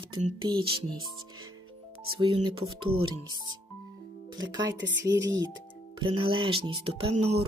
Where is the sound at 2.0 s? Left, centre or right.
Centre.